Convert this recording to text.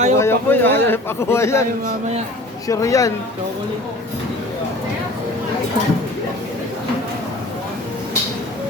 Kuha yan, boy. Ayaw pakuha yan. Tayo mamaya. Sure yan. Chocolate.